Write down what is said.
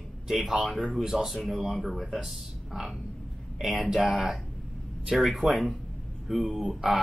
Dave Hollander, who is also no longer with us, and Terry Quinn, who